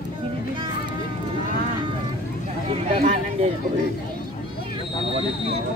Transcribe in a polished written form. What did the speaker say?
Ke kanan dia.